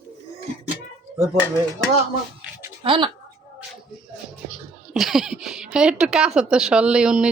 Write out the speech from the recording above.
ওই পড়বে। হ্যাঁ না, একটু কাছে তো সরলেই।